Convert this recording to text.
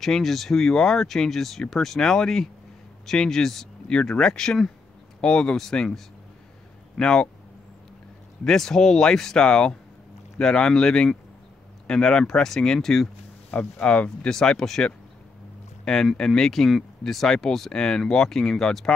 Changes who you are, changes your personality, changes your direction, all of those things. Now, this whole lifestyle that I'm living and that I'm pressing into of discipleship and making disciples and walking in God's power.